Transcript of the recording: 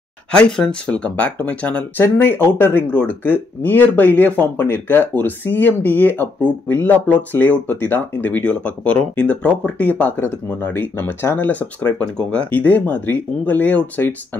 Hi friends, welcome back to my channel. Chennai outer ring ரோடுக்கு நியர்பைலே form பண்ணிருக்க ஒரு CMDA approved villa plots layout பத்தி தான் இந்த வீடியோல பார்க்க போறோம். இந்த ப்ராப்பர்ட்டியை பார்க்கறதுக்கு முன்னாடி நம்ம சேனலை சப்ஸ்கிரைப் பண்ணிக்கோங்க. இதே மாதிரி உங்க lay out sides.